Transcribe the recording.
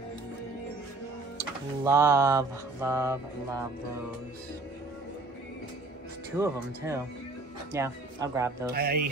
Love, love, love those. There's two of them too. Yeah, I'll grab those. I